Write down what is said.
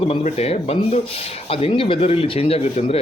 ಬಂದುಬಿಟ್ಟೆ. ಬಂದು ಅದು ಹೆಂಗೆ ವೆದರ್ ಇಲ್ಲಿ ಚೇಂಜ್ ಆಗುತ್ತೆ ಅಂದರೆ.